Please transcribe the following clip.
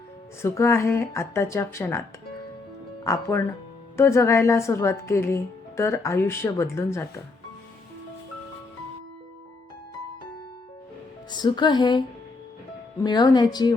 सुख आहे आत्ताच्या क्षणात. आपण तो जगायला सुरुवात केली तर आयुष्य बदलून जातं. सुख हे मिळवण्याची.